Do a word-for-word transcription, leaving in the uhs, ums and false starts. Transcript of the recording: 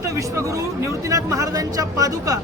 विश्वगुरु निवृत्तीनाथ महाराजांच्या पादुका.